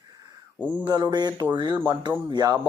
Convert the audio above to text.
உங்களுடைய தொழில் மற்றும் வியாபார.